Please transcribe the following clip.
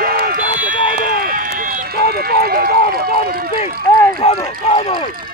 ¡Vamos, vamos! ¡Vamos, vamos, vamos, vamos! ¡Vamos, vamos!